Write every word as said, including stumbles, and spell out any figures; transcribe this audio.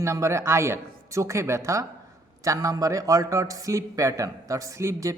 নম্বরে আই এক, চোখে ব্যথা। চার নম্বরে altered slip pattern, তার স্লিপ যে।